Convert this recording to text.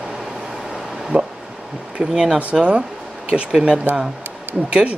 Bon, plus rien dans ça que je peux mettre dans... ou que je